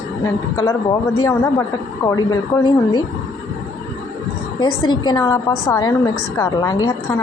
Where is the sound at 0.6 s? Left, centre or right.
Centre.